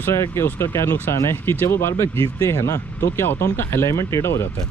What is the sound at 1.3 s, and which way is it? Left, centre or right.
Speech, left.